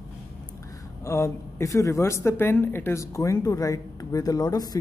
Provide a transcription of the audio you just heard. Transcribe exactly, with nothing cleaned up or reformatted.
Uh, if you reverse the pen, it is going to write with a lot of